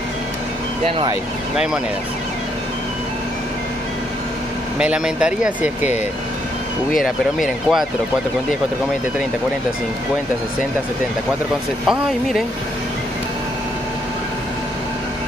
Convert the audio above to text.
Ya no hay monedas. Me lamentaría si es que hubiera, pero miren, 4, 4,10, 4,20, 30, 40, 50, 60, 70, 4,6. ¡Ay, miren!